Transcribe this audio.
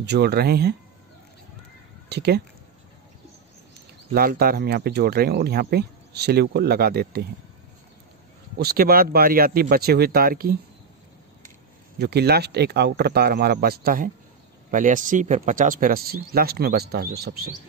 जोड़ रहे हैं, ठीक है। लाल तार हम यहाँ पे जोड़ रहे हैं और यहाँ पे स्लीव को लगा देते हैं। उसके बाद बारी आती बचे हुए तार की, जो कि लास्ट एक आउटर तार हमारा बचता है। पहले 80 फिर 50 फिर 80, लास्ट में बचता है जो सबसे।